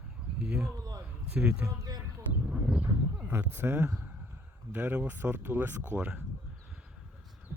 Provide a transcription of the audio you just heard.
Є цвіти. А це дерево сорту Лескоре.